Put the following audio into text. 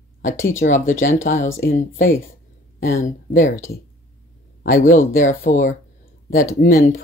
a teacher of the Gentiles in faith and verity. I will therefore that men